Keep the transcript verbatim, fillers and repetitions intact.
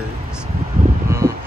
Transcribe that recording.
Mm.